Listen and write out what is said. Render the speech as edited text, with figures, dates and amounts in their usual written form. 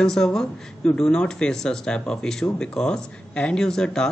Server, you do not face such type of issue because end user task.